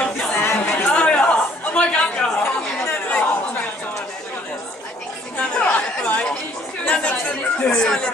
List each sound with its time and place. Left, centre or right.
0.5 s chatter: left
0.8 s chatter: centre
2.3 s chatter: left
5.4 s chatter: centre